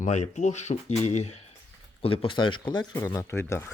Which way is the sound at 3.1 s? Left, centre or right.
Left.